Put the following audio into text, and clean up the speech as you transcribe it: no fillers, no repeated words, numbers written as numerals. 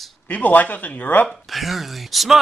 People like us in Europe? Apparently.